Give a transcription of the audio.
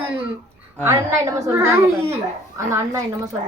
அண்ணா என்னமோ சொல்றாங்க பாரு. அந்த அண்ணா என்னமோ சொல்றாங்க.